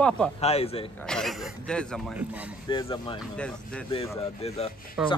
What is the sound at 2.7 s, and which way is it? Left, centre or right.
Speech, centre.